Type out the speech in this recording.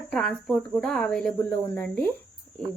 Transport కూడా అవైలబుల్లో ఉందండి.